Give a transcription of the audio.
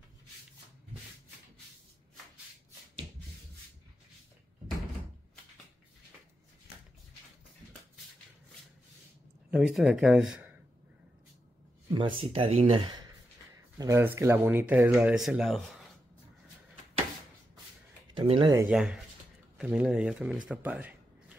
La vista de acá es más citadina. La verdad es que la bonita es la de ese lado. También la de allá. También la de allá también está padre.